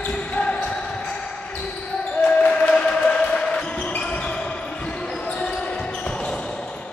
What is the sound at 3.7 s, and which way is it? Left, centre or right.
Basketball bounce, left.